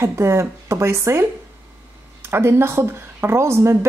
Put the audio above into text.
الطبيصيل. غادي ناخذ الروز من.